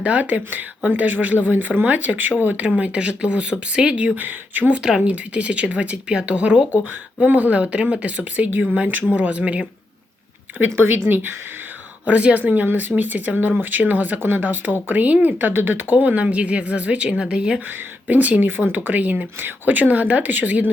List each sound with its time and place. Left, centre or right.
0.0 s speech: right
4.8 s speech: centre
10.8 s speech: right
12.0 s speech: right
16.0 s speech: right
17.7 s speech: right